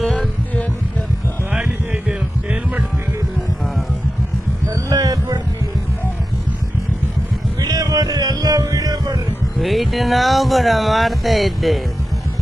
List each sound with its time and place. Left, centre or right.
0.0 s music: centre
1.5 s music: centre
4.7 s a sound: right
7.6 s music: right
9.6 s speech: centre